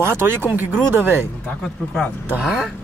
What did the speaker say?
Olha como que gruda, velho. Não tá 4x4? Tá.